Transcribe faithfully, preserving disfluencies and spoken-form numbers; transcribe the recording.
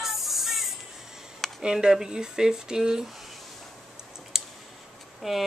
N W fifty. And